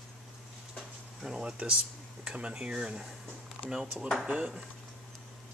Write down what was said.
We're going to let this come in here and melt a little bit.